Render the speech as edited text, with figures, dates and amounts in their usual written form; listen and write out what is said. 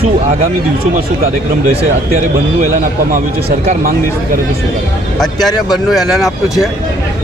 શું આગામી દિવસોમાં શું કાર્યક્રમ રહેશે? અત્યારે બંધનું એલાન આપવામાં આવ્યું છે, સરકાર માંગ નહીં સ્વીકારે તો શું કરે? અત્યારે બંધનું એલાન આપ્યું છે.